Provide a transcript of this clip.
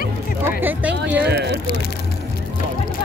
Okay, thank you. Yeah.